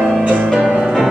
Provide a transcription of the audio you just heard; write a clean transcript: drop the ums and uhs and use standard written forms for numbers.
(no speech)